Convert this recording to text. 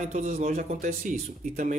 Em todas as lojas acontece isso. E também